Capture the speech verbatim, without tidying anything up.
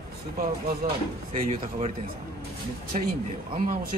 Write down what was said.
スーパーバザール声優高張店さんめっちゃいいんで、あんま教え